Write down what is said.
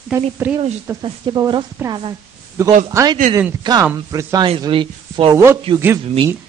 Daj mi príležitosť sa s tebou rozprávať. Because I didn't come precisely for what you give me.